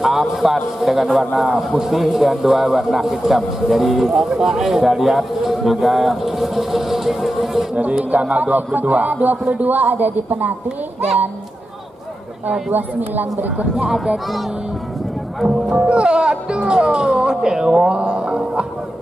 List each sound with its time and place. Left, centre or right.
0.0 s a man's voice: centre
7.7 s a man's voice: right
12.7 s a man's voice: right
13.7 s speech: centre
15.4 s speech: centre